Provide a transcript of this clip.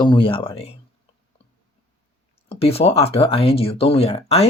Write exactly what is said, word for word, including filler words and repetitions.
သုံးလို့ရပါတယ် before, after ing ကိုသုံးလို့ရတယ်။